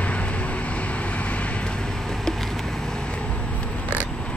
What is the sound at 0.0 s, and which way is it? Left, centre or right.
Vehicle, left.